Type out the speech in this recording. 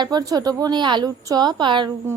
তারপর ছোটো বোন এই আলুর চপ আর